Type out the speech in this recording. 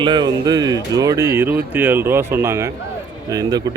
வந்து ஜோடி 27 ரூபா சொன்னாங்க. இந்த குட்டி.